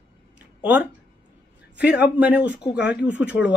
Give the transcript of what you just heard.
और फिर अब मैंने उसको कहा कि उसको छोड़ो।